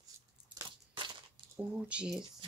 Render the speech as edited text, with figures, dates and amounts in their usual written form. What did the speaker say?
Ooh, geez.